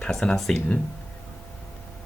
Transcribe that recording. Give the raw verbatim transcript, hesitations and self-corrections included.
ทัศนศิลป์